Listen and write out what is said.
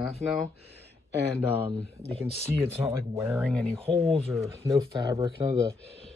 Half now. And you can see it's not like wearing any holes or no fabric, none of the